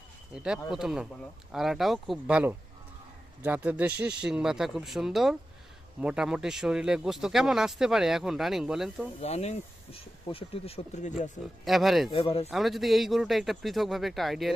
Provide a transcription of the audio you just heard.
এটা প্রথম নম্বর। আড়াটাও খুব ভালো, জাতের দেশি, শিং মাথা খুব সুন্দর, মোটামুটি শরীরে গোস্ত কেমন আসতে পারে এখন রানিং বলেন তো? রানিং 65 থেকে 70 কেজি আছে। এভারেজ। এভারেজ। আমরা যদি এই গরুটা একটা পৃথকভাবে একটা আইডিয়া।